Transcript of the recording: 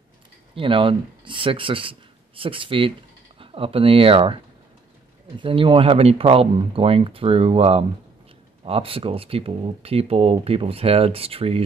You know, 6 feet up in the air. Then you won't have any problem going through obstacles, people's heads, trees.